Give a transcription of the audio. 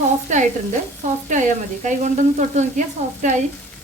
Soft ആയിട്ടുണ്ട്. Soft ആയാൽ മതി. കൈ കൊണ്ടൊന്ന് തൊട്ട് നോക്കിയാൽ സോഫ്റ്റായി.